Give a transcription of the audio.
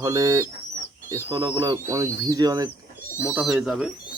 তাহলে এই ছোলাগুলো অনেক ভিজে অনেক মোটা হয়ে যাবে।